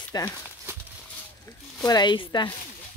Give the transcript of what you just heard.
Está. Por ahí está.